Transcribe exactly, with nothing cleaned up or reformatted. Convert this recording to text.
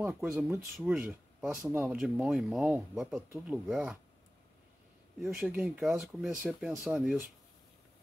Uma coisa muito suja, passa de mão em mão, vai para todo lugar. E eu cheguei em casa e comecei a pensar nisso.